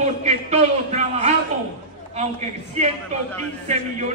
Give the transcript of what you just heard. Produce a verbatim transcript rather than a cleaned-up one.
Porque todos trabajamos, aunque ciento quince millones.